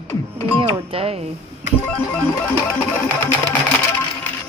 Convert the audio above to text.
We all do.